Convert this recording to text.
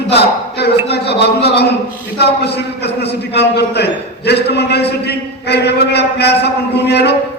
सुद्धा त्या व्यसनाच्या बाजूला राहून इथं आपलं शरीर कसण्यासाठी काम करतायत. ज्येष्ठ मंडळीसाठी काही वेगवेगळ्या प्लॅन्स आपण घेऊन यायलो.